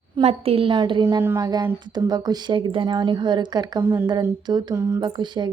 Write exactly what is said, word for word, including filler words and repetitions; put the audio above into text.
ಮತ್ತು ಇಲ್ಲಿ ನೋಡ್ರಿ, ನನ್ನ ಮಗ ಅಂತೂ ತುಂಬ ಖುಷಿಯಾಗಿದ್ದಾನೆ. ಅವನಿಗೆ ಹೊರಗೆ ಕರ್ಕೊಂಬಂದ್ರಂತೂ ತುಂಬ ಖುಷಿಯಾಗಿ.